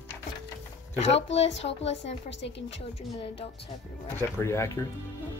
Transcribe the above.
Helpless, hopeless, and forsaken children and adults everywhere. Is that pretty accurate?